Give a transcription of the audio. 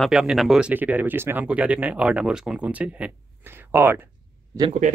पे हमने नंबर्स लिखे प्यारे बच्चों, इसमें हमको क्या देखना है, ऑड नंबर्स कौन कौन से हैं। ऑड जिनको प्यारे।